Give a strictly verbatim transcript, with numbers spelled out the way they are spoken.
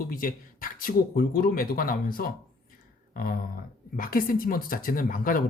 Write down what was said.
이제 닥치고 골고루 매도가 나오면서 어, market sentiment 자체는 망가져.